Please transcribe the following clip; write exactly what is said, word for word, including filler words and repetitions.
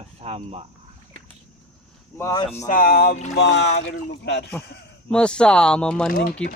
Masama. Masama. Ganun mo, Brad. Masama maning.